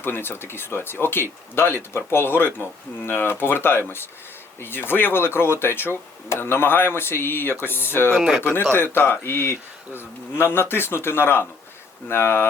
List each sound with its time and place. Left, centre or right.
0.0 s speech: left